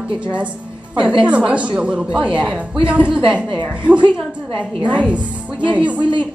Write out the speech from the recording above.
Get dressed for the next one. Rush you a little bit. Oh yeah. We don't do that there. We don't do that here. Nice. We give you, we leave.